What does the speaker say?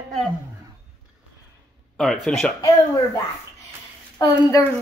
All right, finish up. Oh, we're back. There's